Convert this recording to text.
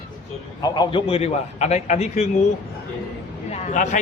เอายกมือดีกว่า อันนี้คืองู ใคร